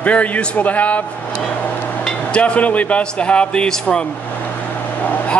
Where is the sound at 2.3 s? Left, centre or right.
Left.